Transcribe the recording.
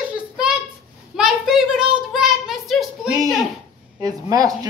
Disrespect my favorite old rat, Mr. Splinter. He is Master.